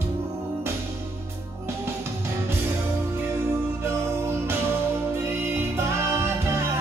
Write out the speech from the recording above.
If you don't know me by now.